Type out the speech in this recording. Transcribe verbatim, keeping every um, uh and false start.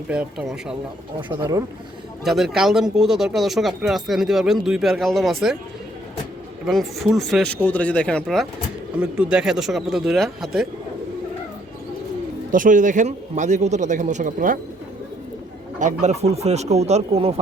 পেয়ারটা মাশাআল্লাহ অসাধারণ। যাদের কালদম কবুতর দরকার দর্শক, আপনারা আজকে নিতে পারবেন। দুই পেয়ার কালদম আছে এবং ফুল ফ্রেশ কবুতর। এই যে দেখেন আপনারা, আমি একটু দেখাই দর্শক আপনাদের দুইটা হাতে। দর্শক, এই যে দেখেন মাঝে কবুতরটা দেখেন দর্শক আপনারা, একবারে ফুল ফ্রেশ কবুতর, কোনো।